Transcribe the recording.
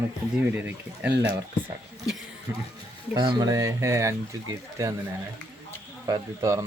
പുതിയ വീഡിയോയിലേക്ക് എല്ലാവർക്കും സ്വാഗതം. അപ്പോൾ നമ്മളെ 5 ഗിഫ്റ്റ് തന്നിനാണ്. അപ്പോൾ അത് തുറന്ന്.